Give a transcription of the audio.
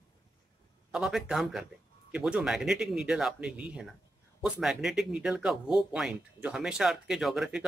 अब आप एक काम करते हैं कि वो जो मैग्नेटिक नीडल आपने ली है ना, उस मैग्नेटिक नीडल का वो पॉइंट जो हमेशा अर्थ के ज्योग्राफिकल